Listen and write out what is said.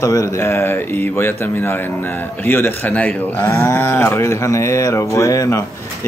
Verde. Y voy a terminar en Río de Janeiro. Ah, Río de Janeiro, bueno.